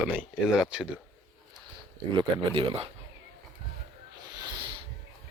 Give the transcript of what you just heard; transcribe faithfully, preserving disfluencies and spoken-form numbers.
নেই, এ জায়গা শুধু এগুলো কাটবে দিবে না।